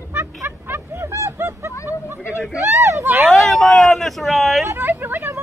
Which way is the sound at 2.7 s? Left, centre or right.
Right.